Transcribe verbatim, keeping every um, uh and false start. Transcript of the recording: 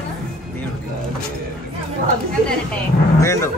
വീണ്ടും.